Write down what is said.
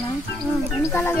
వెనకాల.